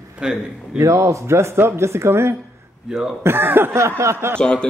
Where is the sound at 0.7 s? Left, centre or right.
Right.